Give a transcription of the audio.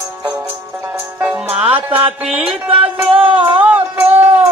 মাতা পিতা যত।